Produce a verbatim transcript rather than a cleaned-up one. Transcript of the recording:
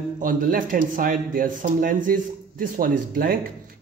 On the left hand side there are some lenses. This one is blank.